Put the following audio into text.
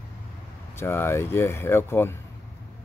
자, 이게 에어컨.